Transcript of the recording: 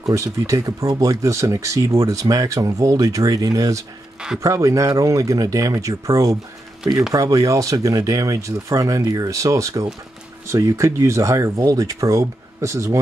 Of course, if you take a probe like this and exceed what its maximum voltage rating is, you're probably not only going to damage your probe, but you're probably also going to damage the front end of your oscilloscope. So you could use a higher voltage probe. This is